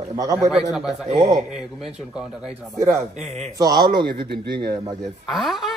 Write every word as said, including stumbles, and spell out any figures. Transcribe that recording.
Makamboita Ndakaitira basa Oh. eh, eh, kumansion kwavo ndakaitira basa. Serious? Eh, eh. So how long have you been doing uh, magetsi? Ah.